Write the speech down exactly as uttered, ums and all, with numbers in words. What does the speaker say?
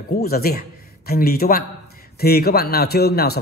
Cũ giá rẻ thanh lý cho bạn. Thì các bạn nào chưa ưng nào.